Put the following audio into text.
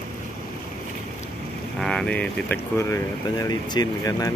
Nah, ini ditegur katanya licin karena.